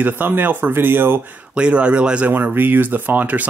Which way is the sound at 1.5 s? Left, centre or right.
Centre.